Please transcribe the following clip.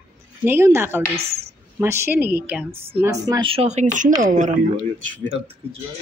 Nega unday qildingiz? Мошенник ekansiz. Man shoxingizni shunday olib yuboraman. Yo'q, tushmayapti-ku joyi.